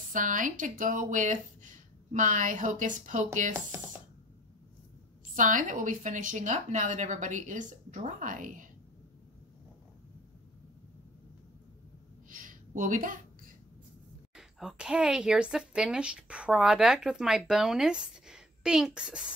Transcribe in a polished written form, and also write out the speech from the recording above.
Sign to go with my Hocus Pocus sign that we'll be finishing up now that everybody is dry. We'll be back. Okay, here's the finished product with my bonus Binx